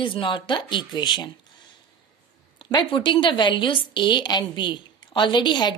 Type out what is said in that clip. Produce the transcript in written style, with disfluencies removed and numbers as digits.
Is not the equation. By putting the values A and B already had.